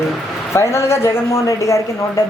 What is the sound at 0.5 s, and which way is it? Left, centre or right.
Speech, left.